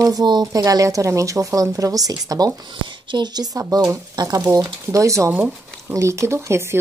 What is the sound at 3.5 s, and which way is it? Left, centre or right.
Speech, right.